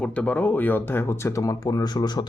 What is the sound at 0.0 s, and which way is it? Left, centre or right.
Speech, centre.